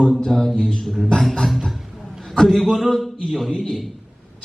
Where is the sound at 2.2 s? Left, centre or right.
Centre.